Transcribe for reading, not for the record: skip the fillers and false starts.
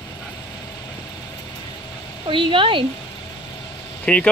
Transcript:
Where are you going? Can you go?